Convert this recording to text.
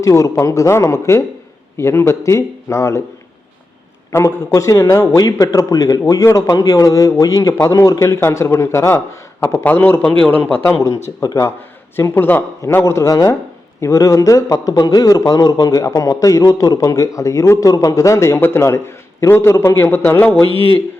21 பங்கு தான் நமக்கு 84. நமக்கு கொஸ்டின் என்ன? ஒய் பெற்ற புள்ளிகள். ஒய்யோட பங்கு எவ்வளவு? ஒய் இங்கே 11 கேள்விக்கு ஆன்சர் பண்ணியிருக்காரா? அப்போ 11 பங்கு எவ்வளோன்னு பார்த்தா முடிஞ்சுச்சு. ஓகேவா? சிம்பிள் தான். என்ன கொடுத்துருக்காங்க? இவர் வந்து 10 பங்கு, இவர் 11 பங்கு. அப்போ மொத்தம் 21 பங்கு. அந்த 21 பங்கு தான் இந்த 84. 21 பங்கு 84னா ஒய்.